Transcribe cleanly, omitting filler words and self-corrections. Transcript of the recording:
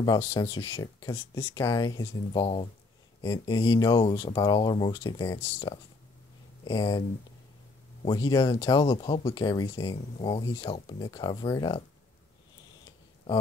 About censorship, because this guy is involved and he knows about all our most advanced stuff. And when he doesn't tell the public everything, well, he's helping to cover it up.